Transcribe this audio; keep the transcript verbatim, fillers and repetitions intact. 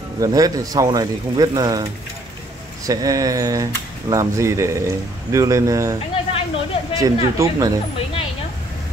Gần hết thì sau này thì không biết là sẽ làm gì để đưa lên trên YouTube này này. Mấy ngày nhá.